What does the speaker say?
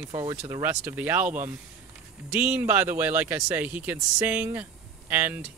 Forward to the rest of the album. Dean, by the way, like I say, he can sing and